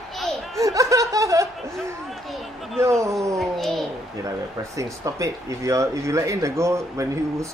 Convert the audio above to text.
No. Okay, lah, we're pressing. Stop it. If you let in the goal when you